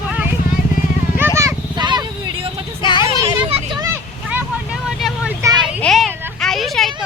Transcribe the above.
Video मध्ये. काय बोलताय? ए आयुष आहे तो.